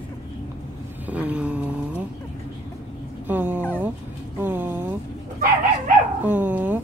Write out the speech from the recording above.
Oh. Oh. Oh. Oh.